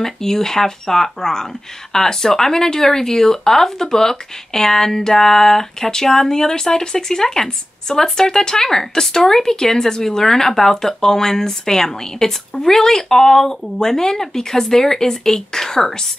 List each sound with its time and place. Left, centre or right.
0.0 s speech: centre